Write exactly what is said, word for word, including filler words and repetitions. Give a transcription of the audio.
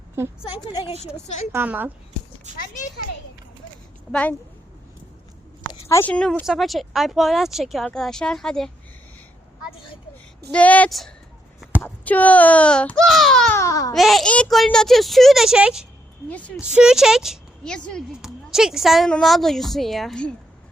Sen kaleye geçiyorsun. Tamam. Ben niye kaleye geçiyorum? Ben. Hadi şimdi Mustafa çek, ay Poyraz çekiyor arkadaşlar. Hadi. Hadi bakalım. Dört. Two. Gol! Ve ilk golünü atıyor. Suyu da çek. Niye suyu Suyu çek. Niye suyu çektin lan? Çek, sen Ronaldo'cusun ya.